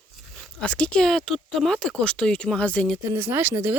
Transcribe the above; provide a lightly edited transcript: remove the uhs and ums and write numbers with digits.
А скільки тут томати коштують в магазині? Ти не знаєш, не дивилася?